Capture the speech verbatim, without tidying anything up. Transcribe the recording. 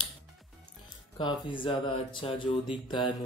काफ़ी ज़्यादा अच्छा जो दिखता है।